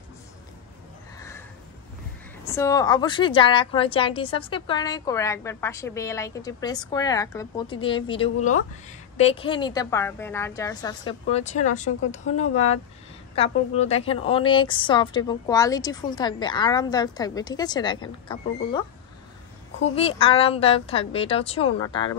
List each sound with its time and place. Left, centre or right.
2.4 s a woman's voice: centre